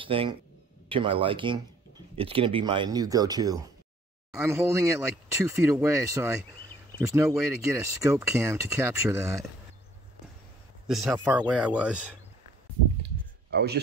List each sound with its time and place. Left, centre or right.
0.0 s speech: centre
10.9 s speech: centre
13.5 s a man's voice: right